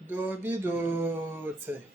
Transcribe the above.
До обіду цей.